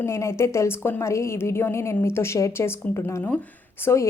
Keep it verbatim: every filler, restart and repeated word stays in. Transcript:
నేనైతే తెలుసుకొని మరి ఈ వీడియోని నేను మీతో షేర్ చేసుకుంటున్నాను. సో.